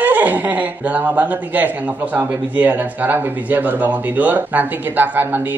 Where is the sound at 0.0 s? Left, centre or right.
Centre.